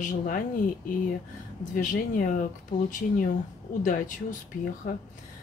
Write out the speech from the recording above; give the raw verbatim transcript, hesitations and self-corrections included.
Желаний и движения к получению удачи, успеха.